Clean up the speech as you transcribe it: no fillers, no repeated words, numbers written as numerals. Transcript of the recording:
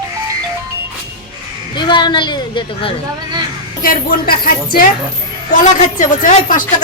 দুইবার নালে যেতে পারে। বোনটা খাচ্ছে, কলা খাচ্ছে, বলছে এই 5 টাকা।